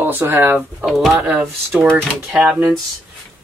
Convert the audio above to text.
Also have a lot of storage and cabinets.